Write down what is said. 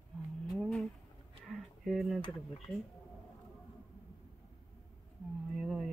얘네들이 뭐지? 얘가.